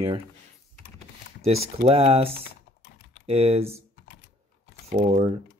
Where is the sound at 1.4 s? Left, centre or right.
Right.